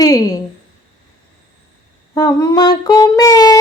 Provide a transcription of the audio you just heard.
అమ్మకు.